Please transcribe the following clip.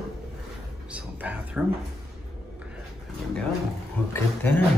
So bathroom. There we go. Look at that.